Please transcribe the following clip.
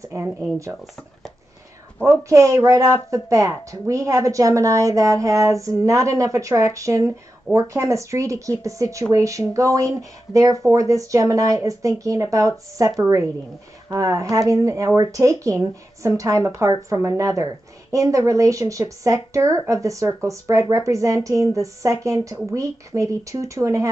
And angels. Okay, right off the bat, we have a Gemini that has not enough attraction or chemistry to keep a situation going. Therefore, this Gemini is thinking about separating, having or taking some time apart from another. In the relationship sector of the circle spread, representing the second week, maybe 2.5